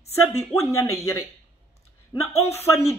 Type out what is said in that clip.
Sɛbi wonyɛ ne yere na ɔmfa ni.